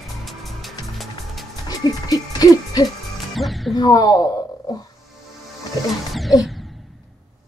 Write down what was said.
No. Okay.